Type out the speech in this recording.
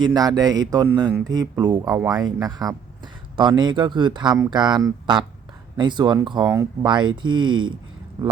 จินดาแดงอีกต้นหนึ่งที่ปลูกเอาไว้นะครับ ตอนนี้ก็คือทำการตัดในส่วนของใบที่